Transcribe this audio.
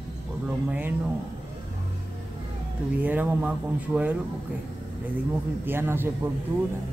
Por lo menos tuviéramos más consuelo porque le dimos cristiana sepultura.